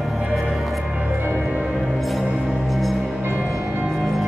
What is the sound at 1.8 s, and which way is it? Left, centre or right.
Music, centre.